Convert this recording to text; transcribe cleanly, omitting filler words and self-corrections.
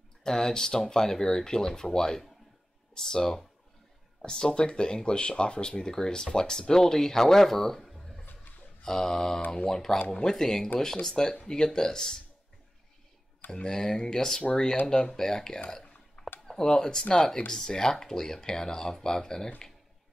And I just don't find it very appealing for white. So I still think the English offers me the greatest flexibility. However, one problem with the English is that you get this. And then guess where you end up back at? Well, it's not exactly a Panov Botvinnik.